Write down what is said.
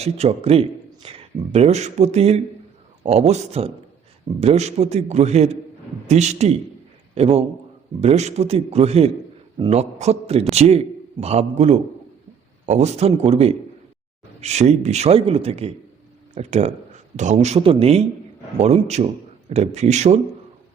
চক্রে বৃহস্পতির অবস্থান, বৃহস্পতি গ্রহের দৃষ্টি এবং বৃহস্পতি গ্রহের নক্ষত্রে যে ভাবগুলো অবস্থান করবে, সেই বিষয়গুলো থেকে একটা ধ্বংস তো নেই, বরঞ্চ একটা ভীষণ।